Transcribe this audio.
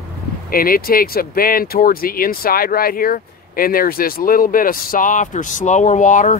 And it takes a bend towards the inside right here, and there's this little bit of soft or slower water.